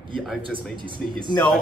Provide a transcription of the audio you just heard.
Yeah, I've just made you sneeze. No,